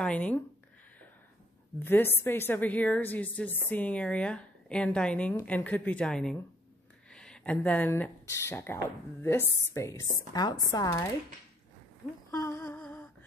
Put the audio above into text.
Dining. This space over here is used as a seating area and dining, and could be dining. And then check out this space outside.